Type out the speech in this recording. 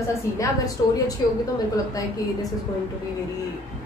सा सीन है। अगर स्टोरी अच्छी होगी तो मेरे को लगता है कि this is going to be very।